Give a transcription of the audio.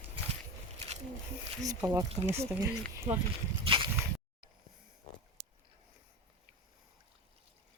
З палатками стоять.